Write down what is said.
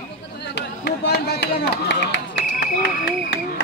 2 point Bachudanga.